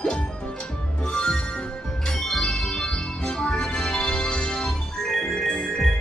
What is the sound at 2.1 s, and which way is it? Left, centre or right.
Music, centre.